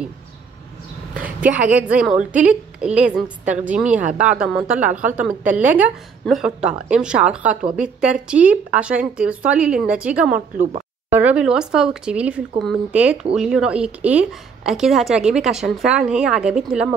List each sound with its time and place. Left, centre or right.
1.4 s speech: centre
10.3 s a woman's voice: right
11.1 s speech: centre